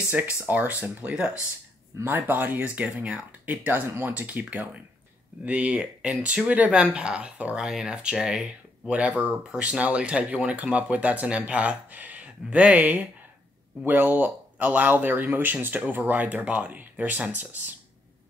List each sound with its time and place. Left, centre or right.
0.5 s a man's voice: right